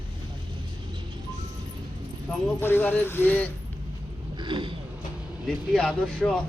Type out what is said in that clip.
সংঘ পরিবারের যে নীতি আদর্শ।